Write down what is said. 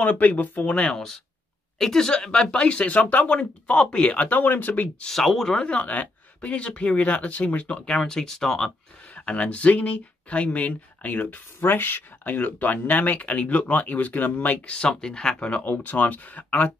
To be with Fornals. He does by basics. I don't want him, far be it. I don't want him to be sold or anything like that. But he needs a period out of the team where he's not a guaranteed starter. And Lanzini came in and he looked fresh and he looked dynamic and he looked like he was going to make something happen at all times. And I